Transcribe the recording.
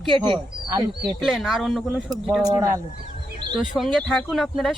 কেটে? আলু কেটে। প্লেন, আর অন্য কোনো সবজি টবজি না। বড় বড় আলু। তো সঙ্গে থাকুন আপনারা।